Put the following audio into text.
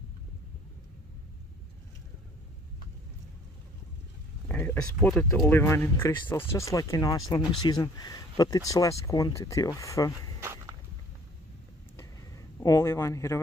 I spotted the olivine in crystals, just like in Iceland you see them, but it's less quantity of olivine here.